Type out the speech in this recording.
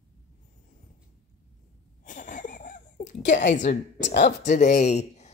You guys are tough today.